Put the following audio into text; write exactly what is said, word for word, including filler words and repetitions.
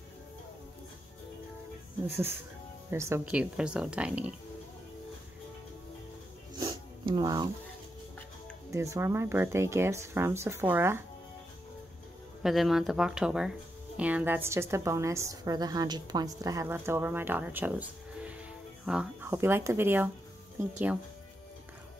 This is, they're so cute. They're so tiny. And well, these were my birthday gifts from Sephora for the month of October. And that's just a bonus for the hundred points that I had left over my daughter chose. Well, I hope you liked the video. Thank you.